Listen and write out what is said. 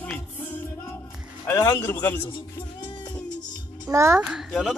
Are you hungry, Bokamoso? No. You're not.